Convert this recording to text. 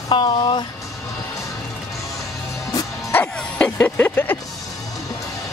Aw.